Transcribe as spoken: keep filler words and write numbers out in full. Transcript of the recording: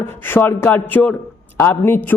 সরকার চোর। আপনি।